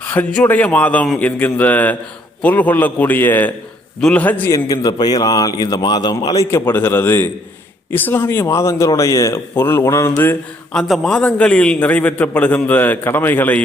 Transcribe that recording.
ஹஜ்ஜுடைய மாதம் என்கின்ற பொருள் கொள்ளக்கூடிய துல்ஹஜ் என்கின்ற பெயரால் இந்த மாதம் அழைக்கப்படுகிறது. இஸ்லாமிய மாதங்களுடைய பொருள் உணர்ந்து அந்த மாதங்களில் நிறைவேற்றப்படுகின்ற கடமைகளை